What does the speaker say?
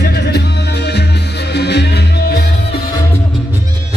Muchas gracias por acompañarnos.